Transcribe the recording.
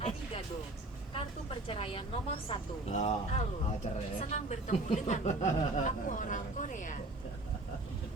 Arigado. Kartu perceraian nomor 1. Halo. Oh, cerai. Senang bertemu denganmu. Aku orang Korea.